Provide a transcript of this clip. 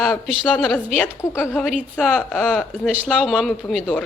Пішла на розвідку, як говориться, знайшла у мами помідори.